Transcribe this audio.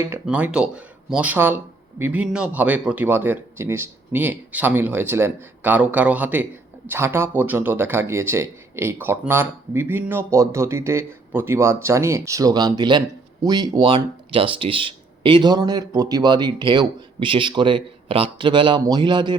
নয়তো মশাল, বিভিন্নভাবে প্রতিবাদের জিনিস নিয়ে সামিল হয়েছিলেন। কারো কারো হাতে ঝাঁটা পর্যন্ত দেখা গিয়েছে। এই ঘটনার বিভিন্ন পদ্ধতিতে প্রতিবাদ জানিয়ে স্লোগান দিলেন, "We want justice." এই ধরনের প্রতিবাদী ঢেউ বিশেষ করে রাত্রেবেলা মহিলাদের।